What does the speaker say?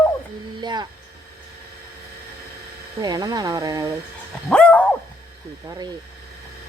ഇല്ല, വേണമെന്നാണോ പറയണത്? ചീത്ത പറയേ.